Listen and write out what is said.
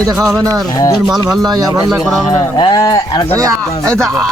দেখা হবে না আর। তোর মাল ভালো ইয়া ভালো করা হবে না। হ্যাঁ। এই।